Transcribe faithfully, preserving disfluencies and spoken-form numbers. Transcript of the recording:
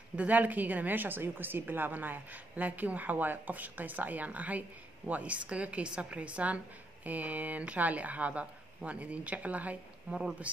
Dadaalkaygana meeshaas ayuu kasii bilaabanaya, laakiin waxa waaye qof shaqaysa ayaan ahay, waa iskaga kay sabraysaan, raali ahaada, waan idin jeclahay mar walba.